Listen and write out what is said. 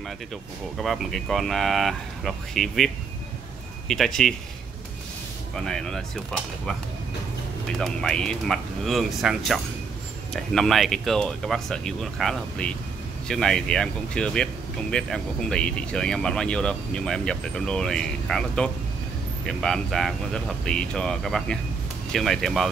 Mà tiếp tục phục vụ các bác một cái con lọc khí VIP Hitachi. Con này nó là siêu phẩm đấy các bác. Cái dòng máy mặt gương sang trọng. Đấy, năm nay cái cơ hội các bác sở hữu nó khá là hợp lý. Trước này thì em cũng chưa biết, không biết, em cũng không để ý thị trường anh em bán bao nhiêu đâu, nhưng mà em nhập được con lô này khá là tốt. Thì em bán giá cũng rất hợp lý cho các bác nhé. Chiếc này thì em bao.